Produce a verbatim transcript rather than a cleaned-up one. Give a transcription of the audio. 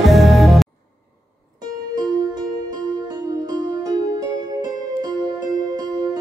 (no speech)